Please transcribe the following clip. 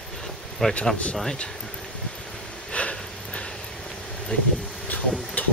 Right hand side. The Tom.